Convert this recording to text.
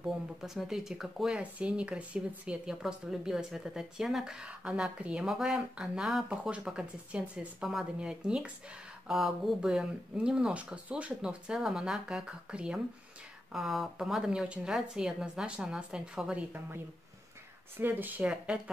Бомба. Посмотрите, какой осенний красивый цвет. Я просто влюбилась в этот оттенок. Она кремовая, она похожа по консистенции с помадами от NYX. Губы немножко сушит, но в целом она как крем. Помада мне очень нравится, и однозначно она станет фаворитом моим. Следующее — это